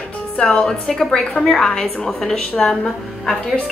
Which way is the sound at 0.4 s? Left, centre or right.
Left.